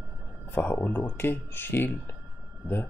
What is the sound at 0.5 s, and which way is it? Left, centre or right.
Speech, left.